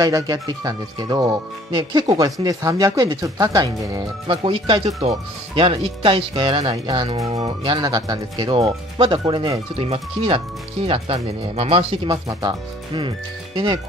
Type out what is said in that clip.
回だけやってきたんですけど、ね、結構これですね、300円でちょっと高いんでね、まあ、こう一回ちょっと、一回しかやらない、やらなかったんですけど、またこれね、ちょっと今気になったんでね、まあ、回していきます、また。うん。でね、